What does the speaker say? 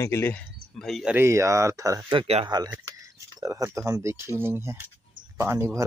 के लिए भाई। अरे यार थरहा का क्या हाल है, थरहा तो हम देखे ही नहीं है, पानी भरा।